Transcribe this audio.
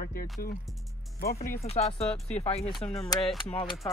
Right there too. But I'm finna get some shots up, see if I can hit some of them red smaller targets.